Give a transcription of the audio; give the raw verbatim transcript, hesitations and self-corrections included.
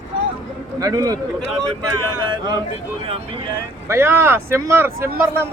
నడుములో భయ్యా సిమ్మర్ సిమ్మర్లు.